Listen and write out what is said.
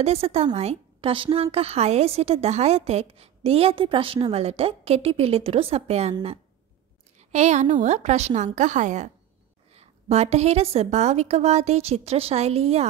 උපදෙස තමයි ප්‍රශ්න අංක 6 සිට 10 තෙක් දී ඇති ප්‍රශ්නවලට කෙටි පිළිතුරු සපයන්න. ඒ අනුව ප්‍රශ්න අංක 6. බටහිර ස්වභාවිකවාදී චිත්‍ර ශෛලියේ.